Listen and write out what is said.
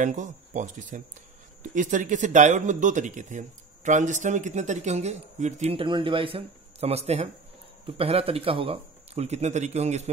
को पॉजिटिव से। तो इस तरीके से डायोड में दो तरीके थे। ट्रांजिस्टर में कितने तरीके होंगे? ये तीन टर्मिनल डिवाइस है, समझते हैं। तो पहला तरीका होगा, कुल कितने तरीके होंगे इसमें?